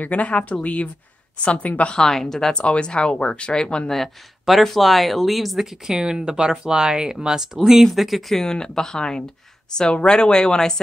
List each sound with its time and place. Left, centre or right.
0.0 s speech: left
1.9 s speech: centre
2.5 s speech: left
3.9 s speech: centre
5.9 s speech: centre
7.6 s speech: centre
8.4 s speech: centre